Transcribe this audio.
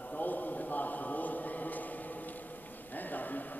Dolf die het laatste woord heeft. Dat u.